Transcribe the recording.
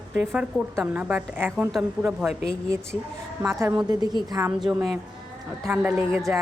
Prefer করতাম না, but এখন তো আমি পুরো ভয় পেয়ে গিয়েছি। মাথার মধ্যে দেখি ঘাম জমে ঠান্ডা লেগে যায়।